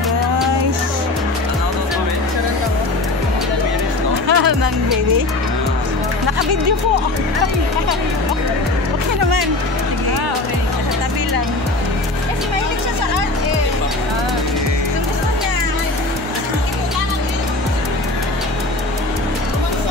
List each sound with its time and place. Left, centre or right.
4.3 s music: right